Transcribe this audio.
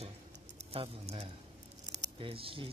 多分ね、ベジ。